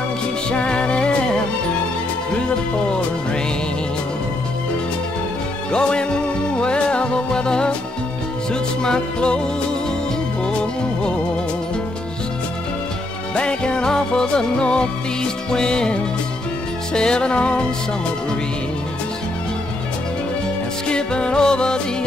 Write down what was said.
Keeps shining through the pouring rain. Going where the weather suits my clothes. Banking off of the northeast winds, sailing on summer breeze, and skipping over the